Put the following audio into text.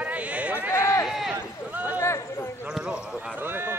No, no, no, Arrones con.